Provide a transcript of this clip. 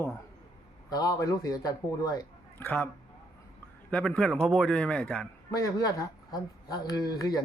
แล้วก็เป็นลูกศิษย์อาจารย์ผู้ด้วย ครับ และเป็นเพื่อนหลวงพ่อโบ้ยด้วยใช่ไหมอาจารย์ ไม่ใช่เพื่อนฮะท่านคืออย่าง